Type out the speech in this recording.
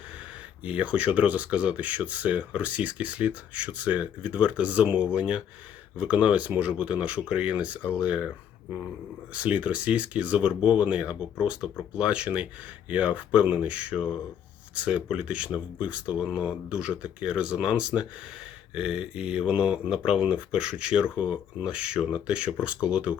І я хочу одразу сказати, що це російський слід, що це відверте замовлення. Виконавець може бути наш українець, але слід російський, завербований або просто проплачений. Я впевнений, що це політичне вбивство, воно дуже таке резонансне, і воно направлене в першу чергу на що? На те, щоб розколоти.